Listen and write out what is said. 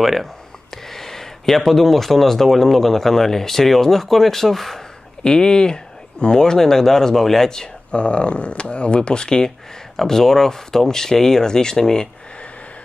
Говоря. Я подумал, что у нас довольно много на канале серьезных комиксов, и можно иногда разбавлять выпуски обзоров, в том числе и различными.